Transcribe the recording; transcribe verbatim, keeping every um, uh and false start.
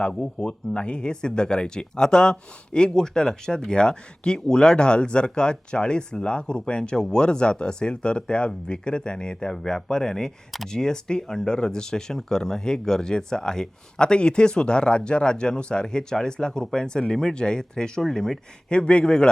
लागू होत नाही हे सिद्ध करायची. आता एक गोष्ट लक्षात घ्या की उलाढाल जर का चाळीस लाख रुपयांच्या वर जात असेल तर त्या विक्रेत्याने, त्या व्यापाऱ्याने G S T under registration करणं हे गरजेचं आहे. आता इथे सुद्धा राज्या राज्यानुसार हे चाळीस लाख रुपयांचं लिमिट जे आहे, हे थ्रेशोल्ड लिमिट हे वेगवेगळं.